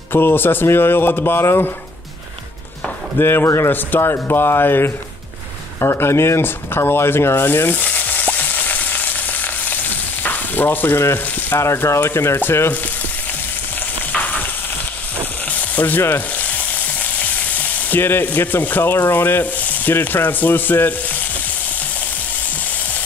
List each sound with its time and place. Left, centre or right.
0.1 s speech: left
3.2 s a man's voice: left
3.7 s speech: left
5.8 s rub: left
10.2 s speech: left
14.1 s frying: left
15.7 s sizzle: left
16.4 s frying: left